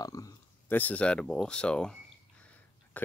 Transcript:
This is edible, so I could